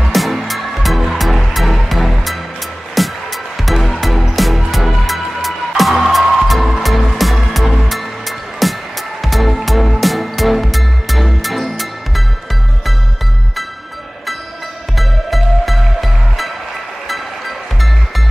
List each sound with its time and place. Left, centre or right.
0.0 s music: centre
15.0 s music: centre